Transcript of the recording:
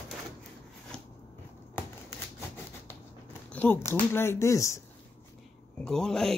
Look, do it like this. Go like.